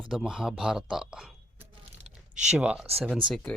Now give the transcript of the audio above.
The Mahabharata. Shiva, Seven Secrets.